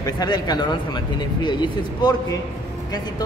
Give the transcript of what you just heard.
A pesar del calorón se mantiene frío, y eso es porque casi todo